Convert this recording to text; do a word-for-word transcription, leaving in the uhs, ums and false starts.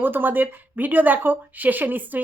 তোমাদের। ভিডিও দেখো, শেষে নিশ্চয়ই।